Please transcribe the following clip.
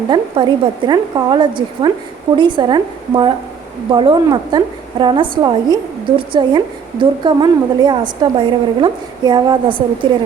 பரிபத்திரன், காலஜிஹ்வன், குடிசரன், பலோன்மத்தன், ரணஸ்லாகி, துர்ஜயன், துர்கமன் முதலிய அஷ்ட பைரவர்களும் ஏகாதச ருத்திரர்களும்.